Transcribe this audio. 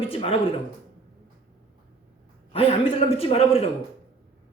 믿지 말아버리라고. 아예 안 믿으려면 믿지 말아버리라고.